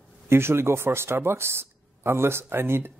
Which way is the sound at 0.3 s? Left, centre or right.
Right.